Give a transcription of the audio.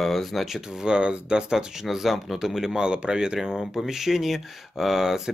Значит, в достаточно замкнутом или малопроветриваемом помещении.